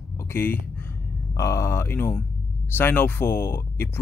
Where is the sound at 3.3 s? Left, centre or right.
Left.